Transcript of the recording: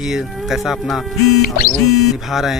कैसा अपना वो निभा रहे हैं।